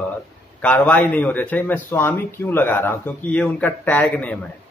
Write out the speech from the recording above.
कार्रवाई नहीं हो रही है। अच्छा, मैं स्वामी क्यों लगा रहा हूं? क्योंकि ये उनका टैग नेम है।